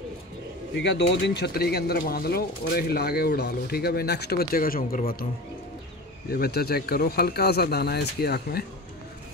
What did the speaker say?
ठीक है। 2 दिन छतरी के अंदर बांध लो और हिला के उड़ा लो, ठीक है भाई। नेक्स्ट बच्चे का शौक करवाता हूँ। ये बच्चा चेक करो, हल्का सा दाना है इसकी आँख में।